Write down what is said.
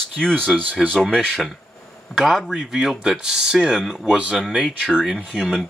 Excuses his omission. God revealed that sin was a nature in human